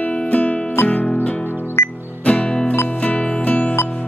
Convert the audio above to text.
(no speech)